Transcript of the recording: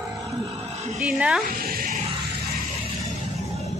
Dinner.